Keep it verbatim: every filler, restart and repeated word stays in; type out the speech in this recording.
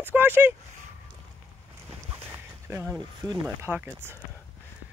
Squashy! I don't have any food in my pockets.